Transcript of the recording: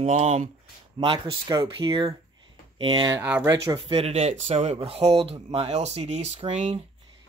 Lomb microscope here, and I retrofitted it so it would hold my LCD screen.